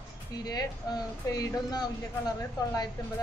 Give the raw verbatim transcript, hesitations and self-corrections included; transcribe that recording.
തീരെ ഫെയ്ഡൊന്നും ആവില്ല കളറ്. തൊള്ളായിരത്തി അമ്പത്.